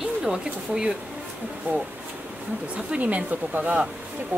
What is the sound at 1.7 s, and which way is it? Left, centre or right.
Speech, right.